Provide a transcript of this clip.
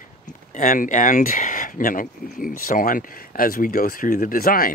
And you know, so on as we go through the design.